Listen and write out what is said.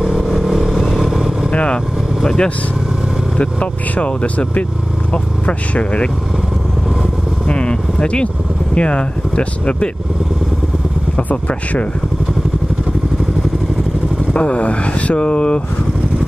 Yeah, but just the top shell, there's a bit of pressure, I think. I think, yeah, there's a bit of a pressure. So.